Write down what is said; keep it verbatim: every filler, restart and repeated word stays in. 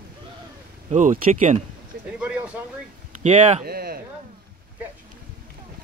Oh, chicken. Anybody else hungry? Yeah. Yeah. Catch.